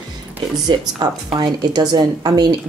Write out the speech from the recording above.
It zips up fine. It doesn't, I mean,